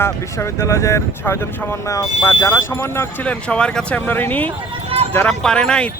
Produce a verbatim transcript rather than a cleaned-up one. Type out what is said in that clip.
বিশ্ববিদ্যালয়ের ছয়জন সমন্বয়ক বা যারা সমন্বয়ক ছিলেন সবার কাছে আমরা ঋণী। যারা পারে নাই।